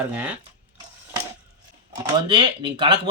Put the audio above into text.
பாருங்க, இப்போ வந்து நீங்கள் கலக்கும்.